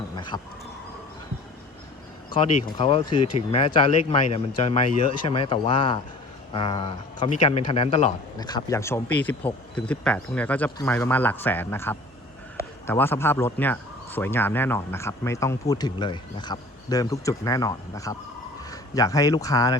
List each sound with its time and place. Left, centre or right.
0.3 s speech: centre
2.7 s speech: centre